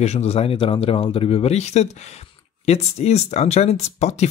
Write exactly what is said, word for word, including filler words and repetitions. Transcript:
Wir schon das eine oder andere Mal darüber berichtet. Jetzt ist anscheinend Spotify